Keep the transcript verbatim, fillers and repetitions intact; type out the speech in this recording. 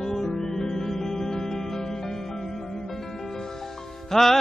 I.